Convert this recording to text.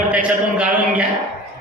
त्याच्यातून गाळून घ्या.